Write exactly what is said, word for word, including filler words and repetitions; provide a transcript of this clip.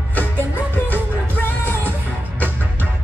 Got nothing in my brain.